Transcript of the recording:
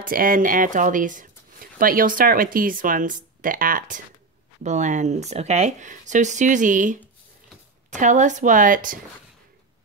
N, et, all these. But you'll start with these ones, the at blends, okay? So Susie, tell us what